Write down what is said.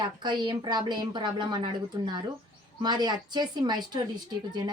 అక్క ఏం ప్రాబ్లం ఏం ప్రాబ్లం అని అడుగుతున్నారు. మాది వచ్చేసి మైస్టో డిస్టిక్.